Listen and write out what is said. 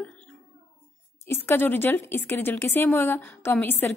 इसका जो रिजल्ट इसके रिजल्ट के सेम होएगा, तो हम इस सर्किट।